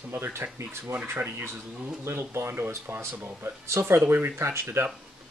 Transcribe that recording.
Some other techniques. We want to try to use as little Bondo as possible, but so far the way we patched it up,